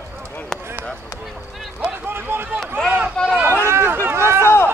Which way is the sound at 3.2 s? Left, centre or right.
Centre.